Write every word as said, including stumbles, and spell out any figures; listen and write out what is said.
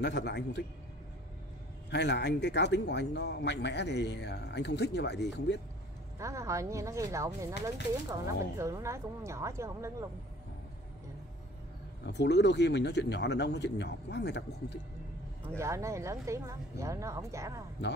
Nói thật là anh không thích. Hay là anh cái cá tính của anh nó mạnh mẽ thì anh không thích như vậy thì không biết. Đó, hồi như nó gây lộn thì nó lớn tiếng, còn nó bình thường nó nói cũng nhỏ chứ không lớn luôn. Phụ nữ đôi khi mình nói chuyện nhỏ, đàn ông nói chuyện nhỏ quá người ta cũng không thích. Còn vợ nó thì lớn tiếng lắm, vợ nó ổng chả đâu. Đó.